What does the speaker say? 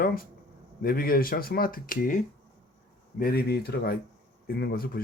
내비게이션 스마트 키 매립이 들어가 있는 것을 보실.